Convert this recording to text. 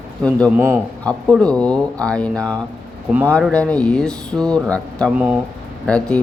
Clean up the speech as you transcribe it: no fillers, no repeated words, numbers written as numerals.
ఉందుము. అప్పుడు ఆయన కుమారుడైన యేసు రక్తము ప్రతి.